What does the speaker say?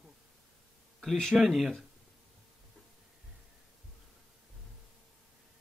Клеща нет.